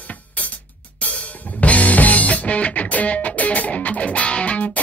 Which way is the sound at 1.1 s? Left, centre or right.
Left.